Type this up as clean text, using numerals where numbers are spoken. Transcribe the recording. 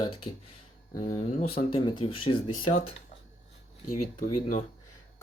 Ну, сантиметрів 60 і відповідно.